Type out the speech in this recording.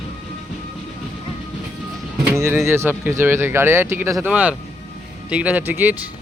নিজে নিজে সব কিছু চেপে গেছে। গাড়ি টিকিট আছে তোমার? টিকিট আছে, টিকিট।